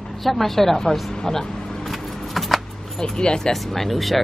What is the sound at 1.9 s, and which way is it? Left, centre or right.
Keys jangling, centre.